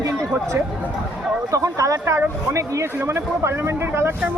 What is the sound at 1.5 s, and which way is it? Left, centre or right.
Speech, right.